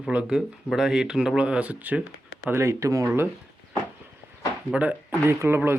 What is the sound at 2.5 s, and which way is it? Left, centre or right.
Speech, right.